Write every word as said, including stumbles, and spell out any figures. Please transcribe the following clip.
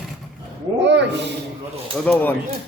Another one.